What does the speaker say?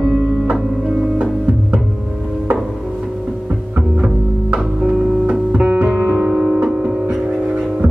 (no speech)